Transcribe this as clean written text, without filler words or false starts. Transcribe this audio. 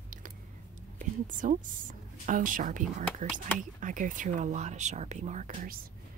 Pencils. Oh, Sharpie markers. I go through a lot of Sharpie markers.